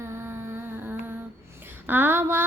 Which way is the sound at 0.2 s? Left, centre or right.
Right.